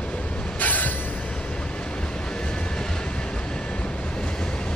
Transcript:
(no speech)